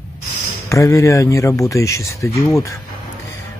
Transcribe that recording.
Проверяю неработающий светодиод.